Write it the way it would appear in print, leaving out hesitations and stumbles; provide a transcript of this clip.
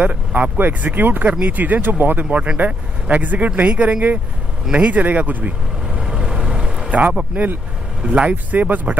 आपको एग्जीक्यूट करनी चीज़ें जो बहुत इंपॉर्टेंट है, एग्जीक्यूट नहीं करेंगे नहीं चलेगा कुछ भी। आप अपने लाइफ से बस भटक।